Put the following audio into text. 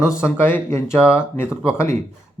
मनोज संकाये यांच्या नेतृत्वाखाली.